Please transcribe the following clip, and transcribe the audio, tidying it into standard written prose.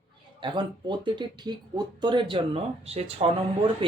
এখন প্রতিটি ঠিক উত্তরের জন্য সে 6 নম্বর।